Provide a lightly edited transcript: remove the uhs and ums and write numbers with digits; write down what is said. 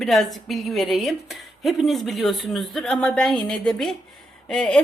Birazcık bilgi vereyim. Hepiniz biliyorsunuzdur ama ben yine de bir